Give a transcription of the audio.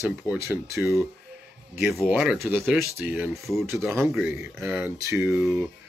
Important to give water to the thirsty and food to the hungry and to